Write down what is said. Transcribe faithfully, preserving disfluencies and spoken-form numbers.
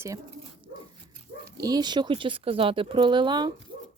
І що хочу сказати, пролила.